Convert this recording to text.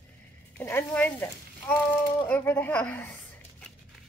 And unwind them all over the house.